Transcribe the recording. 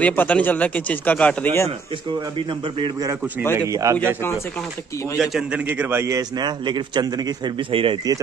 ये पता नहीं चल रहा किस चीज का काट रही है। इसको अभी नंबर प्लेट वगैरह कुछ नहीं लगी। आप देख सकते हो। कहाँ से कहाँ तक की पूजा चंदन की करवाई है इसने, लेकिन चंदन की फिर भी सही रहती है।